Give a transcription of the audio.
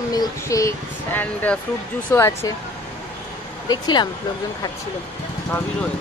Milk shakes and fruit জুসও আছে, দেখছিলাম লোকজন খাচ্ছিল। সবই রয়েছে।